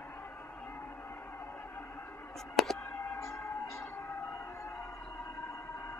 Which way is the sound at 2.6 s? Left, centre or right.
Centre.